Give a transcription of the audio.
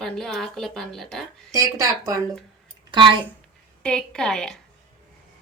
పండ్లు, ఆకుల పండ్లట. టేకుటాకు పండు కాయ. టేక్కాయ.